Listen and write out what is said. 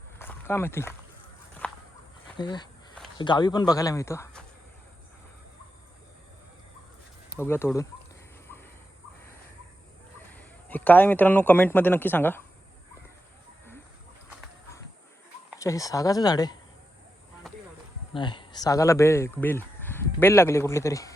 का माहिती. हे गावी पण बघायला मिळतं. बघूया तोडून. हे काय मित्रांनो, कमेंटमध्ये नक्की सांगा. अच्छा, हे सागाचं झाड आहे. नाही, सागाला bell bell bell लागली कुठली तरी.